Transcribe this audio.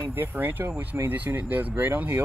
Differential, which means this unit does great on hill.